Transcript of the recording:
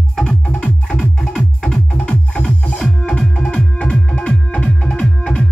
(no speech)